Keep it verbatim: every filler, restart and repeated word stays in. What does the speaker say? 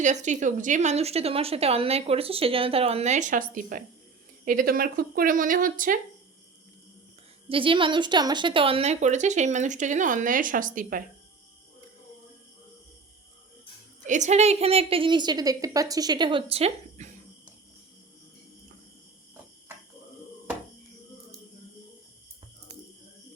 Justice হোক, যে মানুষটা তোমার সাথে অন্যায় করেছে সে যেন তার অন্যায়ের শাস্তি পায়। এটা তোমার খুব করে মনে হচ্ছে যে যে মানুষটা আমার সাথে অন্যায় করেছে সেই মানুষটা যেন অন্যায়ের শাস্তি পায়। এছাড়া এখানে একটা জিনিস যেটা দেখতে পাচ্ছি সেটা হচ্ছে